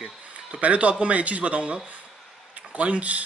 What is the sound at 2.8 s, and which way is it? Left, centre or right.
Speech, right.